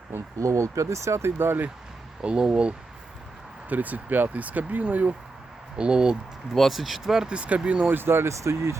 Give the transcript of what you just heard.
Вон Ловол 50 далі, Ловол 35 з кабіною, Ловол 24 з кабіною ось далі стоїть.